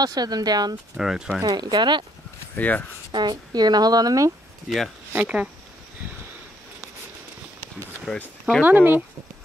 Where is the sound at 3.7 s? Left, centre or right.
Right.